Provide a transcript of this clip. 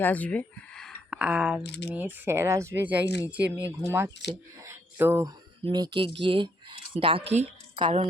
আসবে আর মেয়ের স্যার আসবে, যাই নিচে মেয়ে ঘুমাচ্ছে, তো মেয়েকে গিয়ে ডাকি, কারণ।